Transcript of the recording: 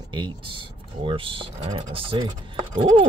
8, of course. All right, let's see. Ooh,